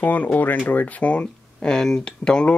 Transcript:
Phone or Android phone and download.